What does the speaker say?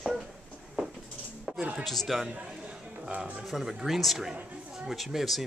Elevator pitch is done in front of a green screen, which you may have seen.